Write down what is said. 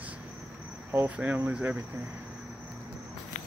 Whole families, everything.